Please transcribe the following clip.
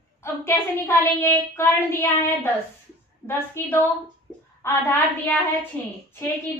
अब कैसे निकालेंगे? कर्ण दिया है 10, 10 की 2, आधार दिया है 6, 6 की।